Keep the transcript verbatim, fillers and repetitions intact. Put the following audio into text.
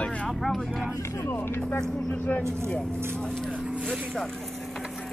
Jest tak duży, że nie chuja. Lepiej tak.